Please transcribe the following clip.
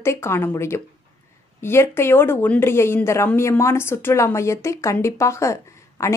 காண முடியும். இயற்கையோடு ஒன்றிய இந்த ரம்மியமான சுற்றுலா மையத்தை கண்டிப்பாக.